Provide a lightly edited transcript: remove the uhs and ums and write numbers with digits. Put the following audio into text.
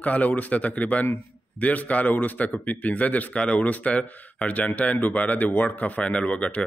کاله وروسته، تقریبا 30 کاله وروسته که 35 کاله وروسته ارجنټاین دوباره د ورلډ کپ فاینل وګټه.